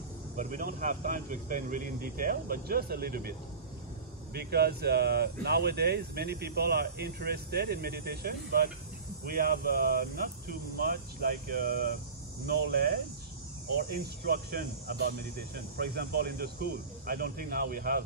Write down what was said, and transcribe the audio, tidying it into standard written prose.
But we don't have time to explain really in detail, but just a little bit. Because nowadays many people are interested in meditation, but we have not too much like knowledge or instruction about meditation. For example, in the school, I don't think now we have.